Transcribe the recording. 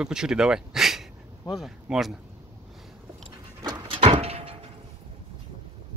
Кучури давай. Можно? Можно.